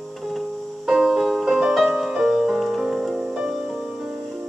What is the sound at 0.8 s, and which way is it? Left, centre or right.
Music, centre.